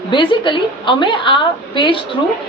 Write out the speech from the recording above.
Basically અમે આ page through.